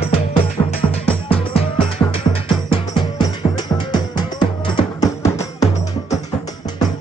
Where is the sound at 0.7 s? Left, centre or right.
Left.